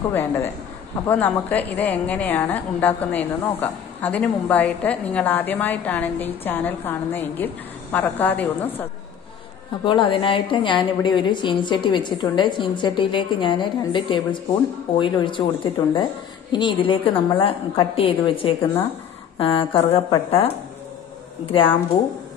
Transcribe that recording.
വേണ്ടത്. അപ്പോൾ നമുക്ക് ഇത് എങ്ങനെയാണ് ഉണ്ടാക്കുന്നതെന്ന് നോക്കാം. അതിനു മുമ്പായിട്ട് നിങ്ങൾ ആദ്യമായിട്ടാണ് എന്റെ ഈ ചാനൽ കാണുന്നതെങ്കിൽ മറക്കാതെ ഒന്ന്. അപ്പോൾ അതിനായിട്ട് ഞാനിവിടെ ഒരു ചീനിച്ചട്ടി വെച്ചിട്ടുണ്ട്. ചീനിച്ചട്ടിയിലേക്ക് ഞാൻ 2 table spoon oil ഒഴിച്ചു കൊടുത്തിട്ടുണ്ട്. ഇനി ഇതിലേക്ക് നമ്മൾ കട്ട് ചെയ്ത് വെച്ചേക്കുന്ന കറുകപ്പട്ട, ഗ്രാമ്പു,